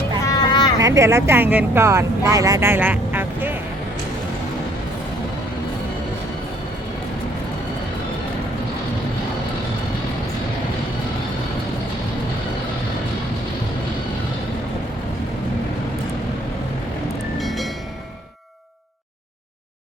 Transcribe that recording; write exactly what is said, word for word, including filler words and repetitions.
ค่ะ งั้นเดี๋ยวเราจ่ายเงินก่อนได้แล้วได้แล้วโอเค